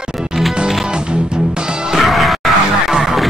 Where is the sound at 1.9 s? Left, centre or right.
Centre.